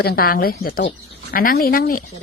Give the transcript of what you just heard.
กลางๆเลย เดี๋ยวตก อ่ะนั่งนี่นั่งนี่